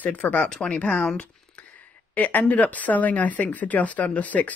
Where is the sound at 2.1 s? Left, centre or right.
Left.